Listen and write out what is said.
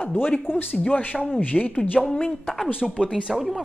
E conseguiu achar um jeito de aumentar o seu potencial de uma